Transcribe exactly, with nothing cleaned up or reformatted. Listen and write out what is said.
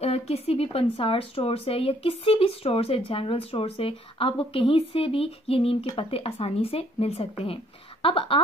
किसी भी पंसार स्टोर से या किसी भी स्टोर से, जनरल स्टोर से आपको कहीं से भी ये नीम के पत्ते आसानी से मिल सकते हैं। अब आप।